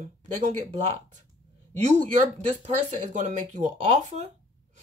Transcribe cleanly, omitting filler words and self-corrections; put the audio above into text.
They're going to get blocked. This person is going to make you an offer.